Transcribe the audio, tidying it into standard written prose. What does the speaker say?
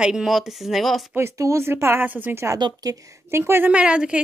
Moto, esses negócios, pois tu usa ele para lavar seus ventiladores, porque tem coisa melhor do que